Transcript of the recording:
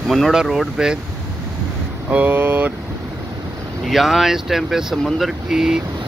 Manora road पे, और यहाँ इस टाइम पे समुंदर की।